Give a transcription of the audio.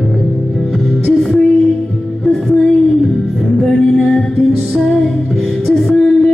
To free the flame from burning up inside, to thunder.